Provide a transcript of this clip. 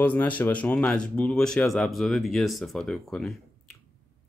باز نشه و شما مجبور باشی از ابزار دیگه استفاده کنی.